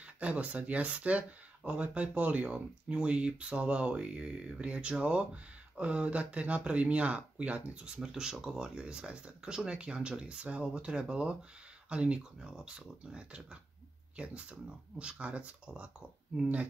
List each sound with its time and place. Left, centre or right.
0.0 s speech: right